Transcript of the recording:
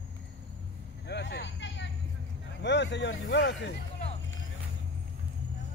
Muévase. Muévase, Georgie, muévase.